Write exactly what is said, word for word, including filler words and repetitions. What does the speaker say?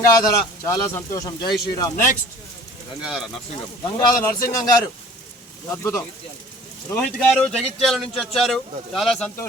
గంగాధర, చాలా సంతోషం. జై శ్రీరామ్. నెక్స్ట్. గంగాధర నరసింగం. గంగాధర నరసింగం గారు, అద్భుతం. రోహిత్ గారు జగిత్యాల నుంచి వచ్చారు, చాలా సంతోషం.